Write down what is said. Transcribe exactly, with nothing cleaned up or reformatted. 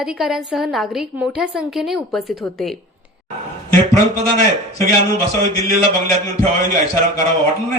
अधिकाऱ्यांसह नागरिक मोठ्या संख्येने उपस्थित होते. हे पंतप्रधान आहेत, सगळे आणून बसावे दिल्लीला, बंगल्यात नेऊन ठेवावे, ऐशाराम करावा वाटलं नाही.